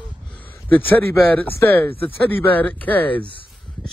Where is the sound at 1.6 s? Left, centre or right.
Left.